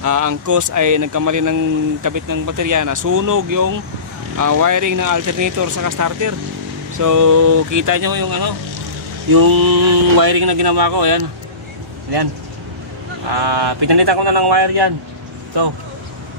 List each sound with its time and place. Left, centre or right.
0.0 s speech: right
13.3 s speech: right